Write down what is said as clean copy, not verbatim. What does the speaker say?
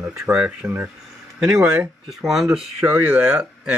Attraction there. Anyway, just wanted to show you that.